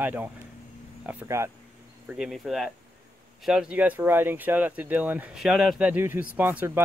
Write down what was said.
I don't. I forgot. Forgive me for that. Shout out to you guys for riding. Shout out to Dylan. Shout out to that dude who's sponsored by